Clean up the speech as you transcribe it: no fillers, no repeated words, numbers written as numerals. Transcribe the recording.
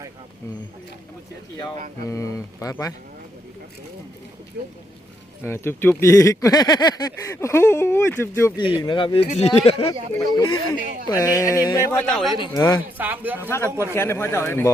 อืม มันเสียเที่ยว อืมไปไป เออจุบจุบอีก โอ้ยจุบจุบอีกนะครับพี่ อันนี้เมื่อยพ่อเจ้าเลยนี่ เออ 3 เดือน ถ้ากันปวดแขนในพ่อเจ้าเลย บ